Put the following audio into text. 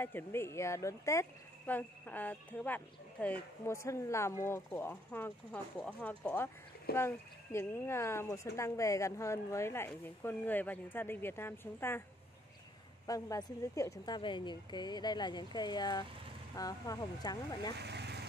Chuẩn bị đón Tết. Vâng, thưa bạn, thời mùa xuân là mùa của hoa cỏ. Vâng, những mùa xuân đang về gần hơn với lại những con người và những gia đình Việt Nam chúng ta. Vâng, và xin giới thiệu chúng ta về những cái, đây là những cây hoa hồng trắng các bạn nhé.